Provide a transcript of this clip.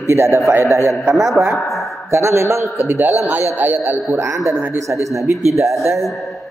Tidak ada faedah yang, karena apa? Karena memang di dalam ayat-ayat Al-Quran dan hadis-hadis Nabi tidak ada.